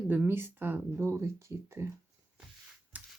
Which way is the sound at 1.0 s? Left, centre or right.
Right.